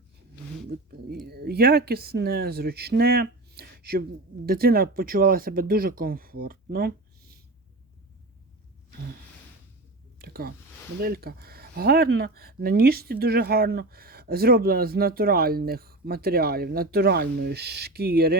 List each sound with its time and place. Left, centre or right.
0.7 s speech: right
10.2 s a sound: right
11.0 s speech: right